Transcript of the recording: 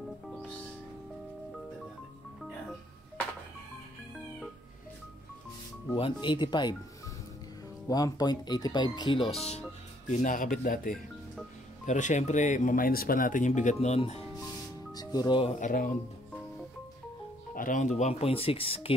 Oops. Yan. 185. 1.85 kilos yung nakakabit dati. Pero syempre, ma-minus pa natin yung bigat nun. Siguro around 1.6.